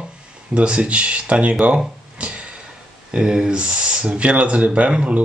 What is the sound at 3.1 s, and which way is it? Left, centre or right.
Speech, right.